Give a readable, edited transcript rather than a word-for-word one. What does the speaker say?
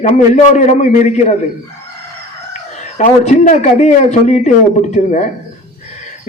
நம்ம எல்லோரிடமும் இருக்கிறது. நான் ஒரு சின்ன கதையை சொல்லிட்டு பிடிச்சிருந்தேன்.